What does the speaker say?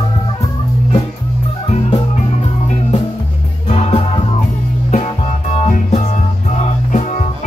(no speech)